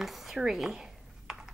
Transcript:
3.